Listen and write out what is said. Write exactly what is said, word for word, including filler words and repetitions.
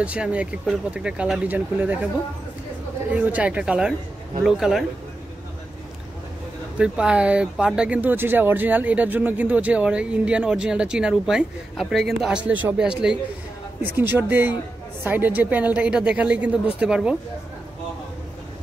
হচ্ছে আমি এক এক করে প্রত্যেকটা কালার ডিজাইন খুলে দেখাবো। এই হচ্ছে একটা colour, blue colour. তো এই পাড়টা কিন্তু হচ্ছে যে অরিজিনাল, এটার জন্য কিন্তু হচ্ছে ইন্ডিয়ান অরিজিনালটা চেনার উপায়। আপনারা কিন্তু আসলে সবে আসলেই স্ক্রিনশট দিয়েই সাইডের যে প্যানেলটা এটা দেখালেই কিন্তু বুঝতে পারবো।